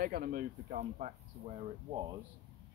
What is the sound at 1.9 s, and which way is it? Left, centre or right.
Speech, centre.